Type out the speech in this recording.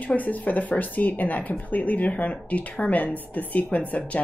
Choices for the first seat, and that completely determines the sequence of